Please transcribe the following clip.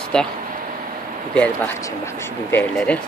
Da biber bahçem, bak şu biberleri.